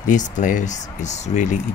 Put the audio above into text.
This place is really